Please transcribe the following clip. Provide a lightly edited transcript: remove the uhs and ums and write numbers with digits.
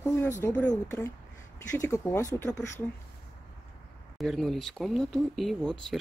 Какое у нас доброе утро. Пишите, как у вас утро прошло. Вернулись в комнату, и вот.